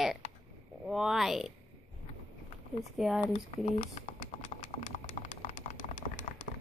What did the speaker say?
White. Es que Aris gris.